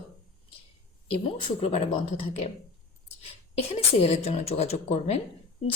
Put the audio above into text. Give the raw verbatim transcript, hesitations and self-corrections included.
এবং শুক্রবারে বন্ধ থাকে। এখানে সিরিয়ালের জন্য যোগাযোগ করবেন।